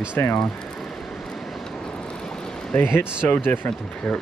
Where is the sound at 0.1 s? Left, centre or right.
Left.